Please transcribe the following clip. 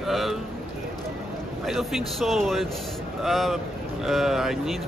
I don't think so. It's I need.